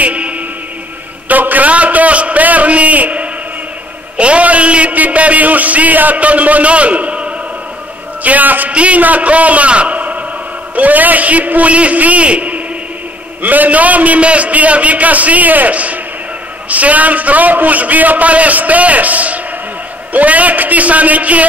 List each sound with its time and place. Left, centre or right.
0.0 s music: right
1.3 s a sound: right
4.2 s a man's voice: right
8.2 s a man's voice: right